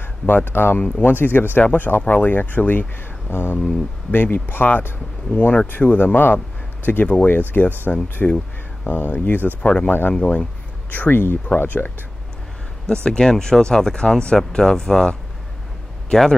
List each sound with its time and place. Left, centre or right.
0.0 s speech: left
0.7 s speech: left
1.0 s speech: left
3.3 s speech: left
5.3 s speech: left
9.6 s speech: centre
9.8 s speech: left
12.8 s speech: centre